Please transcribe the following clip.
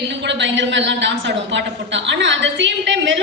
இன்னும் கூட பயங்கரமா எல்லாம் டான்ஸ் ஆடுவோம் பாட்டை போட்டா. ஆனா at the same time.